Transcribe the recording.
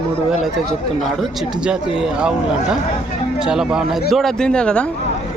3,000 అయితే చెప్తున్నాడు. చిట్టు జాతి ఆవులు అంట, చాలా బాగున్నాయి. దూడ దీందే కదా?